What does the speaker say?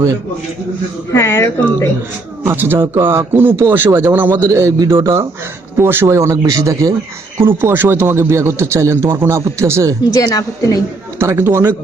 হ্যাঁ, এরকমটাই। আচ্ছা, যাক, কোনো প্রবাসী ভাই, যেমন আমাদের এই ভিডিওটা প্রবাসী ভাই অনেক বেশি দেখে, কোনো প্রবাসী ভাই তোমাকে বিয়ে করতে চাইলেন, তোমার কোনো আপত্তি আছে? যে না, আপত্তি নেই। তারা কিন্তু অনেক।